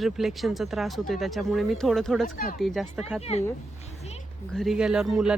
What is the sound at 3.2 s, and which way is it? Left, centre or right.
Speech, left.